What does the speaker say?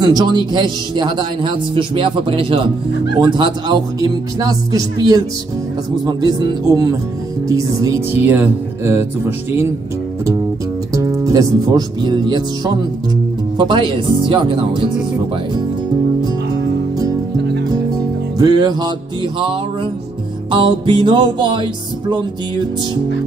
Johnny Cash, der hatte ein Herz für Schwerverbrecher und hat auch im Knast gespielt. Das muss man wissen, um dieses Lied hier zu verstehen, dessen Vorspiel jetzt schon vorbei ist. Ja, genau, jetzt ist es vorbei. Wer hat die Haare albino weiß blondiert?